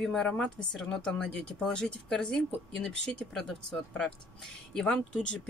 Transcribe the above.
Любимый аромат вы все равно там найдете. Положите в корзинку и напишите продавцу, отправьте. И вам тут же